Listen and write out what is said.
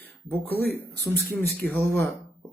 Бо коли сумський міський голова